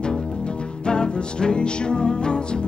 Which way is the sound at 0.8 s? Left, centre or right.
Left.